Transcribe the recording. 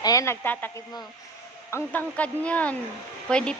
Ayan, nagtatakip mo. Ang tangkad niyan. Pwede.